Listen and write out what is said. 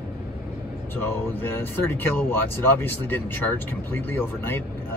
So the 30 kilowatts, it obviously didn't charge completely overnight.